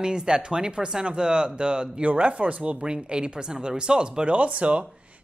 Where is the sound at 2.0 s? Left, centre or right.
Right.